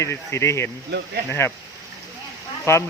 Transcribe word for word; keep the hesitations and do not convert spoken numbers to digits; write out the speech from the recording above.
สิได้เห็นนะครับ ความ